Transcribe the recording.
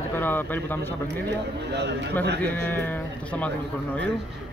Εκεί πέρα περίπου τα μισά παιχνίδια μέχρι το σταμάτημα του κορονοϊού.